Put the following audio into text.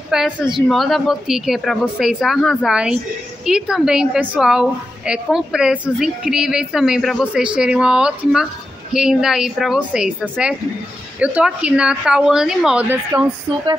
Peças de moda boutique aí para vocês arrasarem. E também, pessoal, com preços incríveis também para vocês terem uma ótima renda aí para vocês, tá certo? Eu tô aqui na Tauane Modas, que é um super